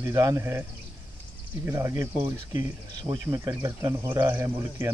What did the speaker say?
बलिदान है, लेकिन आगे को इसकी सोच में परिवर्तन हो रहा है मुल्क के।